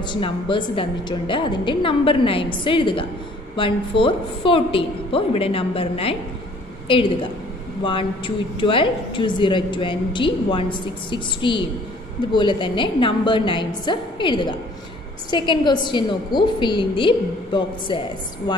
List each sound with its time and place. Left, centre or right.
0.0 s a woman's voice: left